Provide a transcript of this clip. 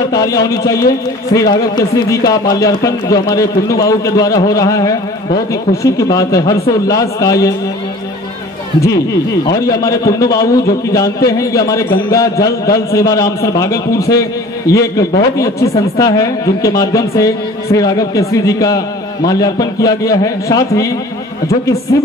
तालियां होनी चाहिए। श्री राघव केसरी जी का माल्यार्पण जो हमारे पुन्नू बाबू के द्वारा हो रहा है, बहुत ही खुशी की बात है, हर्षोल्लास का ये जी। और ये हमारे पुन्नू बाबू जो कि जानते हैं, ये हमारे गंगा जल दल सेवा रामसर भागलपुर से ये एक बहुत ही अच्छी संस्था है जिनके माध्यम से श्री राघव केसरी जी का माल्यार्पण किया गया है। साथ ही जो कि शिव